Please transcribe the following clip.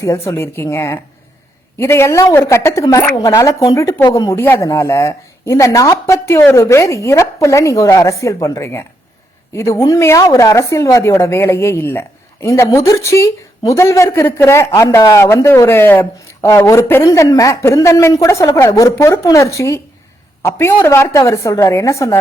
சொல்லியிருக்கீங்க. இதையெல்லாம் ஒரு கட்டத்துக்கு மேல உங்களால கொண்டுட்டு போக முடியாதனால இந்த 41 பேர் இறப்புல நீங்க ஒரு அரசியல் பண்றீங்க. இது உண்மையா ஒரு அரசியல்வாதியோட வேலையே இல்ல. இந்த முதிர்ச்சி முதல்வருக்கு இருக்கிற அந்த வந்து ஒரு பெருந்தன்மைன்னு கூட சொல்லக்கூடாது, ஒரு பொறுப்புணர்ச்சி. அப்பயும் ஒரு வார்த்தை அவர் சொல்றாரு, என்ன சொன்னார்?